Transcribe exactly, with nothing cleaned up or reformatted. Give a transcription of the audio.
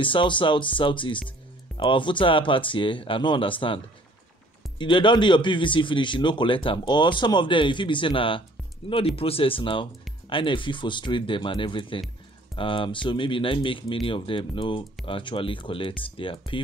South, south, southeast, our voter apathy, eh, I no understand. If they don't do your P V C finish, you no collect them. Or some of them, if you be saying, nah, you know the process now, I N E C fit frustrate them and everything. Um, so maybe I make many of them no actually collect their P